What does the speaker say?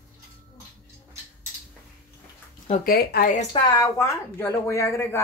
Ok, a esta agua yo le voy a agregar.